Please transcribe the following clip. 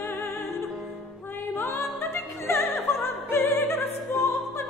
I man that declare for a vigorous war.